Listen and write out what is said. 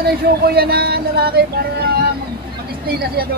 Ng suko yan na lalaki para mag-stay na siya doon.